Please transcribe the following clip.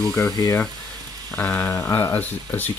Will go here. As you